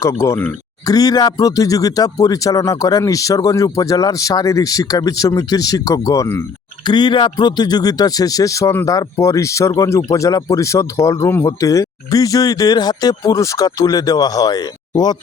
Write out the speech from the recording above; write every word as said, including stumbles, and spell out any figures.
শিক্ষকগণ। ক্রীড়া প্রতিযোগিতা পরিচালনা করেন ঈশ্বরগঞ্জ উপজেলার শারীরিক শিক্ষাবিদ সমিতির শিক্ষকগণ। ক্রীড়া প্রতিযোগিতা শেষে সন্ধ্যার পর ঈশ্বরগঞ্জ উপজেলা পরিষদ হলরুম হতে বিজয়ীদের হাতে পুরস্কার তুলে দেওয়া হয়।